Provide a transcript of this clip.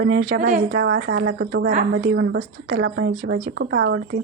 पनीरच्या भाजीचा वास आला की तो घरामध्ये येऊन बसतो. त्याला पनीरची भाजी खूप आवडते.